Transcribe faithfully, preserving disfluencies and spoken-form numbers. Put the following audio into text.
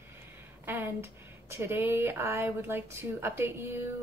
And today I would like to update you.